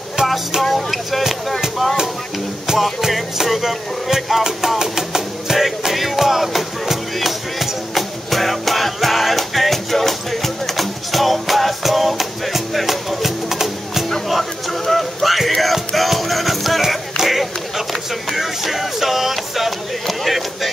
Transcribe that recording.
By stone, take them on. Walking to the break of dawn. Take me walking through these streets where bright light angels sing. Stone by stone, take them on. I'm walking to the break of dawn, and I said, hey, I put some new shoes on, suddenly everything.